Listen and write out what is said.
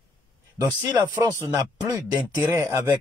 Donc si la France n'a plus d'intérêt avec